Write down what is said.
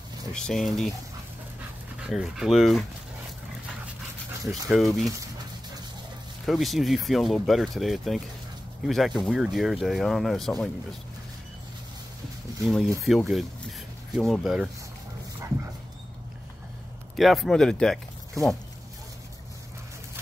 There's Sandy. There's Blue. There's Kobe. Kobe seems to be feeling a little better today, I think. He was acting weird the other day. I don't know, something like this. He didn't feel good. Feel a little better. Get out from under the deck. Come on.